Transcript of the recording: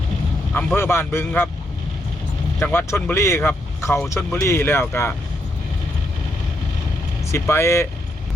อำเภอบ้านบึงครับ จังหวัดชลบุรีครับ เข้าชลบุรีแล้วก็ สิไป